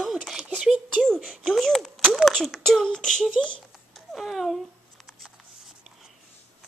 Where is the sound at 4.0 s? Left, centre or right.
Centre.